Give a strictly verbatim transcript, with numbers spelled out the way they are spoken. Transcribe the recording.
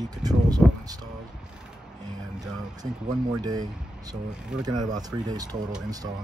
Controls all installed, and uh, I think one more day. So we're looking at about three days total install.